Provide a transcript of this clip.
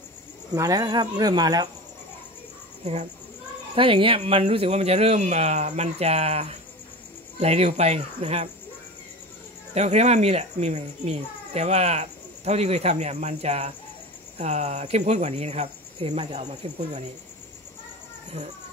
มาแล้วนะครับเริ่มมาแล้ว นะครับ ถ้าอย่างเงี้ยมันรู้สึกว่ามันจะเริ่มมันจะ ไหลเร็วไปนะครับ แต่ว่าเครมามีแหละมีแต่ว่าเท่าที่เคยทำเนี่ยมันจะ เข้มข้นกว่านี้นะครับเครมาจะออกมาเข้มข้นกว่านี้ นะ